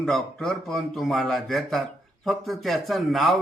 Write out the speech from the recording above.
Doctor पण तुम्हाला देतात, फक्त त्याचं नाव.